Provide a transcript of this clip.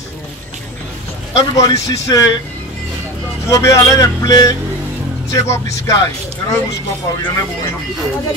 Ɛvribɔdi si se Probea, lɛ dɛn ple tek ɔp di sky. Dɛn nɔ ebul skɔ fɔ wi, dɛn nɔ ebul win wi.